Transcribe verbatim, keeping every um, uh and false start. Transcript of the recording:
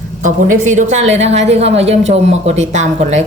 ขอบคุณ FC ทุกท่านเลยนะคะ ที่เข้ามาเยี่ยมชมมากดติดตามกดไลค์